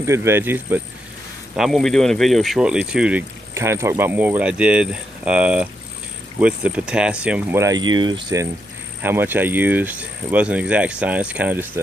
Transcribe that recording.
Good veggies, but I'm going to be doing a video shortly too to kind of talk about more what I did with the potassium, what I used and how much I used. It wasn't exact science, kind of just